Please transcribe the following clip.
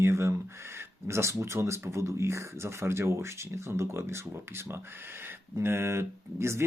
Gniewem, zasmucony z powodu ich zatwardziałości. Nie to są dokładnie słowa Pisma. Jest